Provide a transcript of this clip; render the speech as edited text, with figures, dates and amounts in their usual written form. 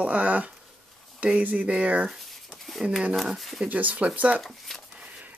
Daisy there, and then it just flips up.